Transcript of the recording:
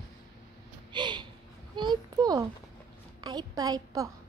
이뻐. 아, 이뻐, 이뻐.